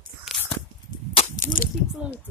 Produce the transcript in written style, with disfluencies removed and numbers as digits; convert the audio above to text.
What is he floating?